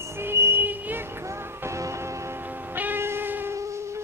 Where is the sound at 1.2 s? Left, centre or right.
Right.